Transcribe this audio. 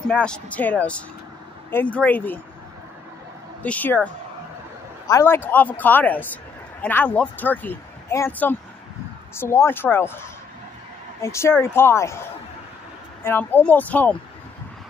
Mashed potatoes and gravy this year. I like avocados and I love turkey and some cilantro and cherry pie. And I'm almost home.